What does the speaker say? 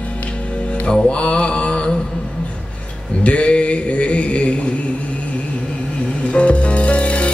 One day.